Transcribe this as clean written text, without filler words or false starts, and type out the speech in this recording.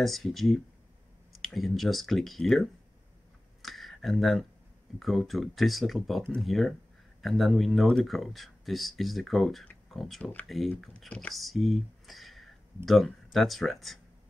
SVG, you can just click here and then go to this little button here, and then we know the code. This is the code. Control A, Control C, done. That's red.